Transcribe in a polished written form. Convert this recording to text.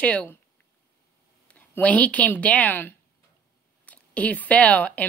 2. When he came down, he fell and